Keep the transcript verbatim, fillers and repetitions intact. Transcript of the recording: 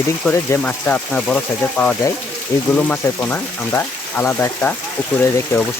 Breeding করে যে মাছটা আপনার বড় সাইজের পাওয়া যায়, এইগুলো মাছের পোনা আমরা আলাদা একটা পুকুরে রেখে অবশ্যই।